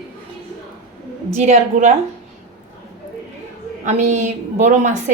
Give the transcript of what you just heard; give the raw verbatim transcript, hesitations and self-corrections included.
জিরার গুঁড়া। আমি বড় মাছে।